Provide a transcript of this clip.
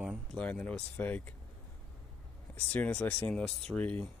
Line that it was fake. As soon as I seen those three